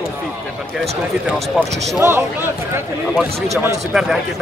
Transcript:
Sconfitte, perché le sconfitte nello sport ci sono, a volte si vince, a volte si perde anche.